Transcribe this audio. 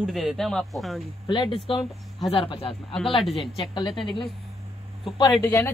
दे देते हैं हम आपको। हाँ जी। फ्लैट डिस्काउंट 1050 में। अगला डिजाइन चेक कर लेते हैं, देख लें super hit design है।